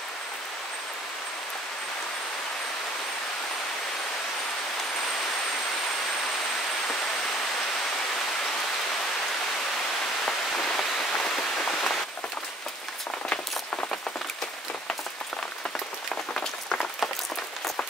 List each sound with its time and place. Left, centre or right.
10.2 s rain on surface: centre
16.3 s run: centre